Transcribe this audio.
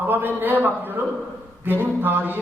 Ama ben neye bakıyorum? Benim tarihim.